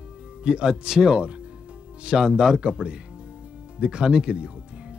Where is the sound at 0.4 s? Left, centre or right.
Right.